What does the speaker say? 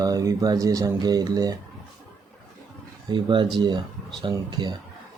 વિભાજ્ય સંખ્યા એટલે વિભાજ્ય સંખ્યા.